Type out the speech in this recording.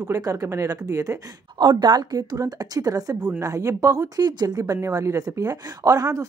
टुकड़े करके मैंने रख दिए थे और डाल के तुरंत अच्छी तरह से भूनना है। ये बहुत ही जल्दी बनने वाली रेसिपी है। और हाँ दोस्तों,